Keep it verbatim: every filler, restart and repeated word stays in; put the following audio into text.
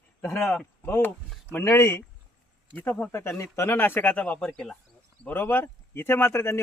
तर भाऊ मंडळी, इथं फक्त त्यांनी तणनाशकाचा वापर केला, बरोबर? इथे मात्र त्यांनी.